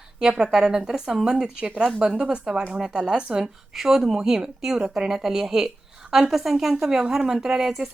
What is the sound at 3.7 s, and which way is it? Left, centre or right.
A woman's voice, centre.